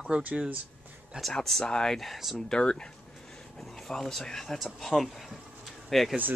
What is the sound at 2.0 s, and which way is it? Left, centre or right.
Speech, centre.